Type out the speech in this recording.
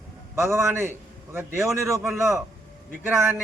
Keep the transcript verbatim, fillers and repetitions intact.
భగవాని ఒక దేవుని రూపంలో విగ్రహాన్ని.